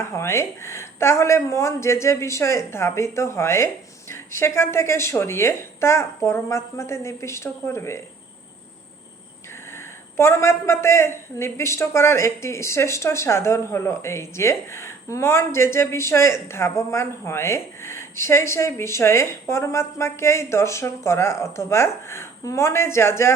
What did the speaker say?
হয়, তাহলে মন যে যে বিষয়ে ধাবিত হয় সেখান থেকে সরিয়ে তা পরমাত্মাতে নিবিষ্ট করবে। পরমাত্মাতে নিবিষ্ট করার একটি শ্রেষ্ঠ সাধন হলো এই যে, মন যে যে বিষয়ে ধাবমান হয় সেই সেই বিষয়ে পরমাত্মাকেই দর্শন করা অথবা মনে যা যা।